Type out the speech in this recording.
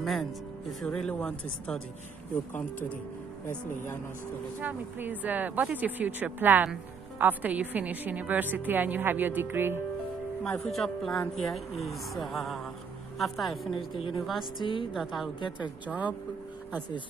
If you really want to study, you come to the Wesley János College. Tell me, please, what is your future plan after you finish university and you have your degree? My future plan here is after I finish the university that I will get a job as a